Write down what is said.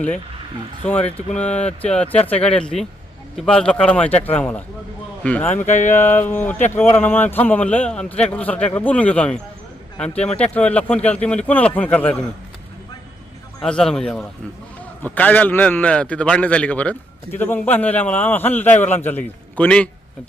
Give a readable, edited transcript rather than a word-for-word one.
म्हणले सोमवारी तिकडून चर्चा गाडी आली, ती ती बाजूला काढा माझी ट्रॅक्टर आम्हाला. आणि आम्ही काही ट्रॅक्टर वडाना म्हणून आम्ही थांबा म्हणलं, आमचा ट्रॅक्टर दुसरा ट्रॅक्टर बोलून घेतो आम्ही. आणि त्यामुळे ट्रॅक्टरवाल्याला फोन केला, ती म्हणजे कोणाला फोन करताय तुम्ही, आज झालं म्हणजे आम्हाला. मग काय झालं न न तिथं भांडणं झाली का परत? तिथं मग भांडण झाले आम्हाला, आम्हाला हाणलं ड्रायव्हरला आमच्या लगेच. कोणी?